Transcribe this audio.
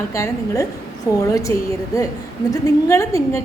ആൾക്കാരെ നിങ്ങൾ ഫോളോ ചെയ്യരുത്. എന്നിട്ട് നിങ്ങൾ.